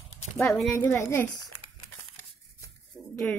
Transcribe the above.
But when I do like this, there's